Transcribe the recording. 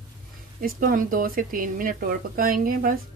इसको हम 2 से 3 मिनट और पकाएंगे बस।